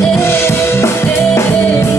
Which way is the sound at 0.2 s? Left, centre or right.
Left.